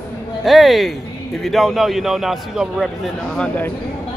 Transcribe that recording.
Hey, if you don't know, you know now. She's over representing Hyundai.